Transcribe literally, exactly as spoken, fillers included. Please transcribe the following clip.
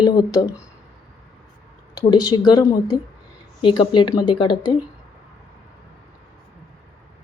होतं. थोडीशी गरम होते, एका प्लेटमध्ये काढते.